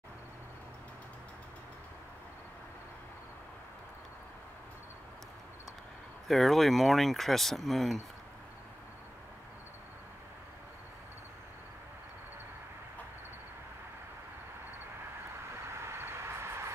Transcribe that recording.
The early morning crescent moon.